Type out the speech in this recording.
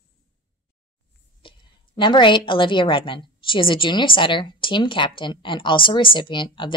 Number 8, Olivia Redman. She is a junior setter, team captain, and also recipient of the